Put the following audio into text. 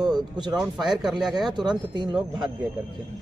कुछ round fire कर लिया गया, तुरंत 3 लोग भाग गए करके।